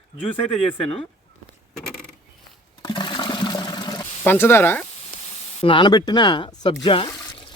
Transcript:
Juice అయితే చేశాను. పంచదార, నానబెట్టిన సబ్జా.